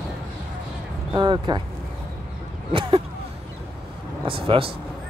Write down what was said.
Okay. That's the first.